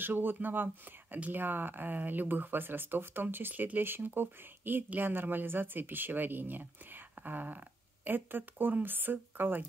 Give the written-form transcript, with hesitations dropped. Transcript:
Животного, для любых возрастов, в том числе для щенков, и для нормализации пищеварения. Этот корм с коллагеном.